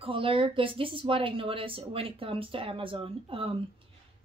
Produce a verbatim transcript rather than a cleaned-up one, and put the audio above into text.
Color, because this is what I noticed when it comes to Amazon. Um,